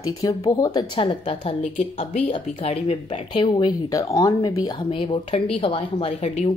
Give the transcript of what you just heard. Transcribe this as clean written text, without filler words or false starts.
थी और बहुत अच्छा लगता था। लेकिन अभी अभी गाड़ी में बैठे हुए हीटर ऑन में भी हमें वो ठंडी हवाएं हमारी हड्डियों।